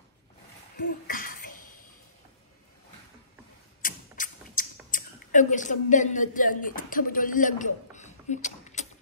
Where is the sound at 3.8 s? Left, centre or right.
Left.